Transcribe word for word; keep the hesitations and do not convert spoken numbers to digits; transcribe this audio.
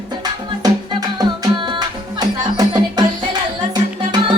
పచ్చ పచ్చని పల్లెలల్ల.